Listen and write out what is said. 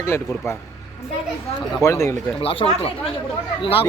Chocolate கொடுப்பா குழந்தைங்களுக்கு. நம்ம லாஸ்ட்டாக ஊற்றலாம். இல்லை, நான்.